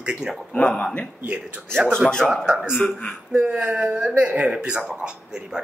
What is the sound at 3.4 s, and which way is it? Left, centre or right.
Speech, right.